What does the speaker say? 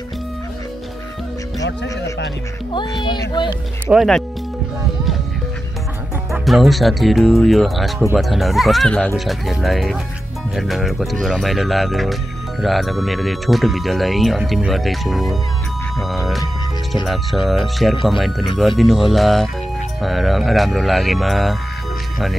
लड्छ है त्यता पानीमा। ओइ नानी। ल है साथीहरू, यो हाँसको बथानहरू कस्तो लाग्यो साथीहरूलाई? हेर्न कतिको रमाइलो लाग्यो। र आजको मेरो यो छोटो भिडियोलाई यहीँ अन्तिम गर्दैछु। कस्तो लाग्छ सेयर कमेन्ट पनि गरिदिनु होला र राम्रो लागेमा। अनि।